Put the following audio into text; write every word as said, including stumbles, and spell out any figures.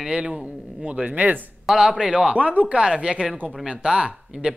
Ele um, um ou dois meses, falava pra ele, ó, quando o cara vier querendo cumprimentar, independente